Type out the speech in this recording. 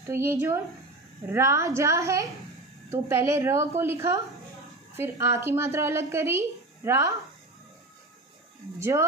तो ये जो राजा है, तो पहले र को लिखा, फिर आ की मात्रा अलग करी, रा, ज।